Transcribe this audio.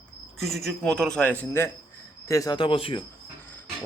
Küçücük motor sayesinde tesisata basıyor.